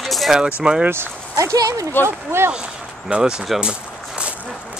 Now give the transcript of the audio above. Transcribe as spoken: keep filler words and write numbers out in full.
Alex Myers. I can't even help Will. Now listen, gentlemen.